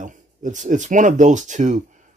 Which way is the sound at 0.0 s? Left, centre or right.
Right.